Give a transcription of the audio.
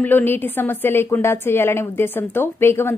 నీటి సమస్య లేకుండా చేయాలనే ఉద్దేశంతో వేగవంతంగా.